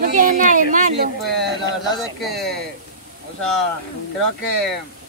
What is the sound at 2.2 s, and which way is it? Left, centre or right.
Speech, centre.